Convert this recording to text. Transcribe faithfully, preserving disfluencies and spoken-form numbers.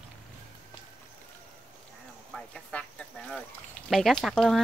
Một bầy cá sặc các bạn ơi. Bầy cá sặc luôn hả?